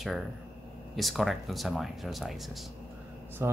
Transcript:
Is correct dun sa mga exercises. So,